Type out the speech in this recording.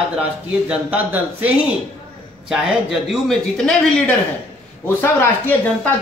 राष्ट्रीय जनता दल से ही, चाहे जदयू में जितने भी लीडर हैं वो सब राष्ट्रीय जनता।